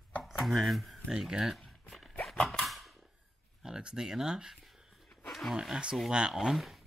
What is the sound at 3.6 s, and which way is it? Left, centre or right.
Speech, centre.